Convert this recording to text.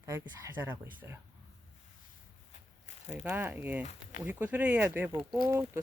다 이렇게 잘 자라고 있어요. 저희가 이게 59 소레이아도 해보고 또.